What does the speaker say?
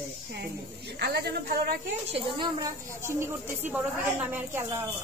হ্যাঁ, আল্লাহ যেন ভালো রাখে সেজন্য আমরা সিন্নি করতেছি বড় পীরের নামে আর কি। আল্লাহ।